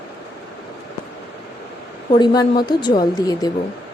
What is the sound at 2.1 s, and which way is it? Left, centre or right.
Speech, centre.